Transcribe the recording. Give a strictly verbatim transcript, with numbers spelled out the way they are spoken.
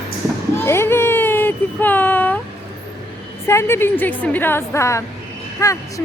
Evet İfa. Sen de bineceksin birazdan. Heh, şimdi.